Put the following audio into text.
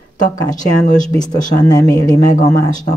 Takács János biztosan nem éli meg a másnap.